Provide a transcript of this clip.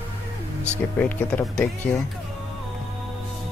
इसके पेट की तरफ देखिए।